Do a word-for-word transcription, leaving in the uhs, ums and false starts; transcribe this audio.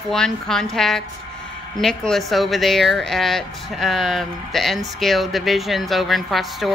One, contact Nicholas over there at um, the N-Scale Divisions over in Fostoria.